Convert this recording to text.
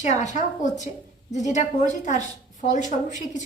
সে আশাও করছে যে যেটা করেছে তার ফলস্বরূপ সে কিছু।